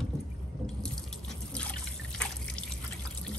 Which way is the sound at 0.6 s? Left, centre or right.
Centre.